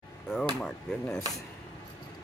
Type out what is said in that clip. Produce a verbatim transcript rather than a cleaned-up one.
Oh my goodness.